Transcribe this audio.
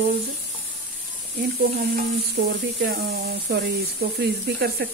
इनको हम स्टोर भी, सॉरी, इसको फ्रीज भी कर सकते।